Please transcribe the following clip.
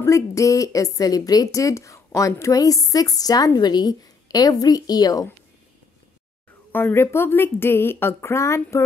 Republic Day is celebrated on 26 January every year. On Republic Day, a grand